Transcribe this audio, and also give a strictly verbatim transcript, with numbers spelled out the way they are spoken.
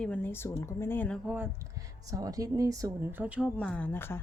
วันนี้ศูนย์ก็ไม่แน่นะ เพราะว่าเสาร์อาทิตย์นี่ศูนย์เขาชอบมานะคะ